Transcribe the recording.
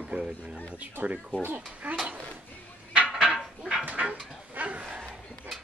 Good, man. That's pretty cool.